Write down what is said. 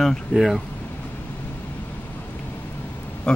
Yeah.